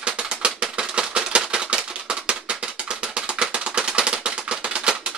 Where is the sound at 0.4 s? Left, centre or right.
Right.